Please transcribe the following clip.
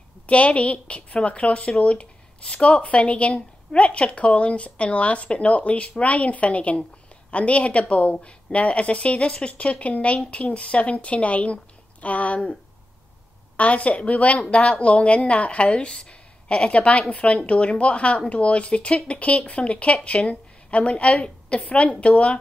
Derek from across the road, Scott Finnegan, Richard Collins, and last but not least, Ryan Finnegan. And they had a ball. Now, as I say, this was took in 1979. We weren't that long in that house. It had a back and front door, and what happened was they took the cake from the kitchen and went out the front door.